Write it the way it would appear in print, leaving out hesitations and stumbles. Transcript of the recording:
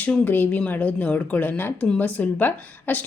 Mushroom gravy ಮಾಡೋದು ನೋಡ್ಕೊಳ್ಳೋಣ. ತುಂಬ ಸುಲಭ. ಅಷ್ಟು.